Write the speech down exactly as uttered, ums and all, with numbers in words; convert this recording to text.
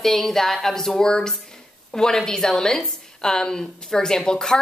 Thing that absorbs one of these elements, um, for example, carbon.